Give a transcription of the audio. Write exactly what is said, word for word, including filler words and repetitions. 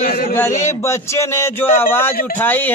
गरीब बच्चे ने जो आवाज उठाई।